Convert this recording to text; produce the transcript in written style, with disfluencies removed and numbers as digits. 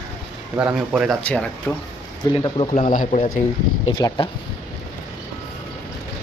এবার আমি উপরে যাচ্ছি আর একটু। বিল্ডিংটা পুরো খোলামেলা হয়ে পড়ে আছে এই ফ্ল্যাটটা।